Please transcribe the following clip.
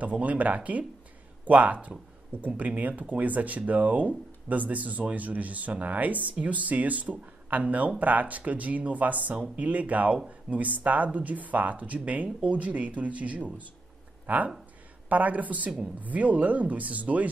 Então vamos lembrar aqui. 4. O cumprimento com exatidão das decisões jurisdicionais. E o sexto, a não prática de inovação ilegal no estado de fato de bem ou direito litigioso. Tá? Parágrafo 2º. Violando esses dois